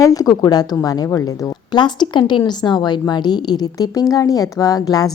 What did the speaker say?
ಹೆಲ್ತ್ಗೂ ಕೂಡ ತುಂಬಾನೇ ಒಳ್ಳೆಯದು. ಪ್ಲಾಸ್ಟಿಕ್ ಕಂಟೈನರ್ಸ್ನ ಅವಾಯ್ಡ್ ಮಾಡಿ ಈ ರೀತಿ ಪಿಂಗಾಣಿ ಅಥವಾ ಗ್ಲಾಸ್.